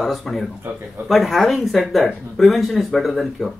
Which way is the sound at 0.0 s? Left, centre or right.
Centre.